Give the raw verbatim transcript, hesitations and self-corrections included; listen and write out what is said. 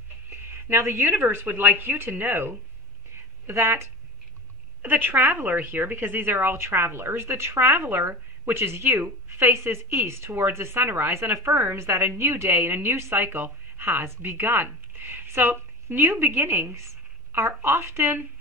Now, the universe would like you to know that the traveler here, because these are all travelers, the traveler, which is you, faces east towards the sunrise and affirms that a new day and a new cycle has begun. So new beginnings are often